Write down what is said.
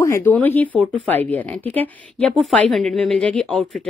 है, दोनों ही 4 to 5 year हैं, ठीक है। ये आपको 500 में मिल जाएगी आउटफिटर।